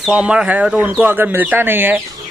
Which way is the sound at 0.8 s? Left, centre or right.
Right.